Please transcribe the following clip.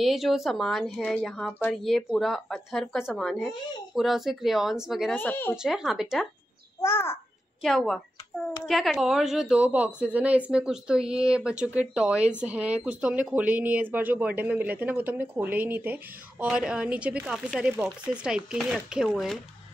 ये जो सामान है यहाँ पर ये पूरा अथर्व का सामान है, पूरा उसके क्रेयॉन्स वगैरह सब कुछ है। हाँ बेटा क्या हुआ, क्या कर। और जो दो बॉक्सेस है ना, इसमें कुछ तो ये बच्चों के टॉयज़ हैं, कुछ तो हमने खोले ही नहीं है इस बार, जो बर्थडे में मिले थे ना वो तो हमने खोले ही नहीं थे। और नीचे भी काफ़ी सारे बॉक्सेस टाइप के ही रखे हुए हैं।